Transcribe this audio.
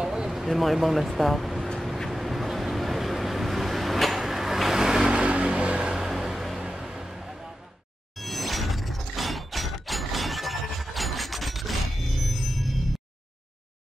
Yung mga ibang na-stock.